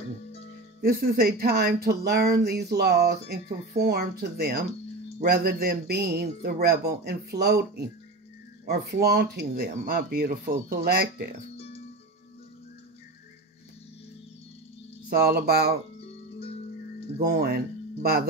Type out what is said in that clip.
This is a time to learn these laws and conform to them rather than being the rebel and floating or flaunting them, my beautiful collective. It's all about going by the